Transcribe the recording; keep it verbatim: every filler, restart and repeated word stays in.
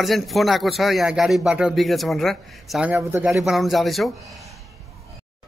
Urgent phone आएको छ, यहाँ गाडी बाटो बिग्रेछ भनेर। सो हामी अब त्यो गाडी बनाउनु जाँदैछौँ।